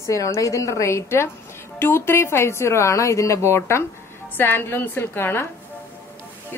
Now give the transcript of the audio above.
Design ഉണ്ട്. ഇതിന്റെ rate 2350 ആണ്. ഇതിന്റെ bottom sandloom silk ആണ്.